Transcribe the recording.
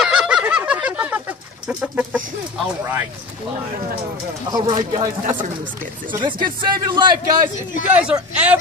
All right. Fine. All right, guys. That's where Moose gets it. So this could save your life, guys. If you guys are ever